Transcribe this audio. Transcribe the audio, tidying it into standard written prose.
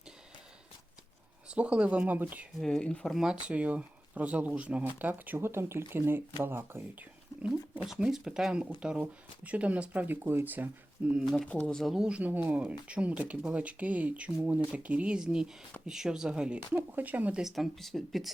Слухали ви, мабуть, інформацію про Залужного, так? Чого там тільки не балакають. Ну, ось ми спитаємо у Таро, що там насправді коїться навколо Залужного, чому такі балачки, чому вони такі різні, і що взагалі. Ну, хоча ми десь там під.